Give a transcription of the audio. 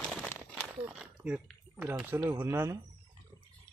ରାମସୋଲ ଭୁର୍ନାନୁ।